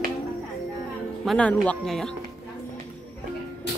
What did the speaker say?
Mana luwaknya ya?